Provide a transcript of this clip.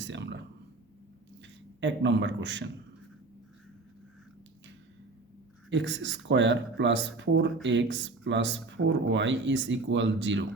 আমরা 1 নম্বর question, x square plus 4x plus 4y is equal 0।